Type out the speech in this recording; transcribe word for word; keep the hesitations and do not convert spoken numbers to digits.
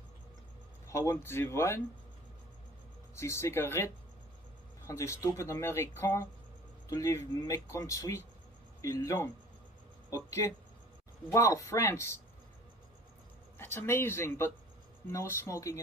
I want the wine, the cigarette, and the stupid American to leave my country alone. Okay? Wow, France! That's amazing, but no smoking.